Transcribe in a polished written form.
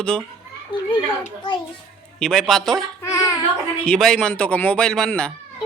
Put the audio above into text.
तू ही बाई पाहतोय, ही बाई म्हणतो का मोबाईल म्हण ना.